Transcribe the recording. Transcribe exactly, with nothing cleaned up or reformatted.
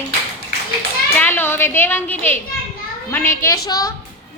ચાલો, હવે દેવાંગીબેન, મને કહેશો?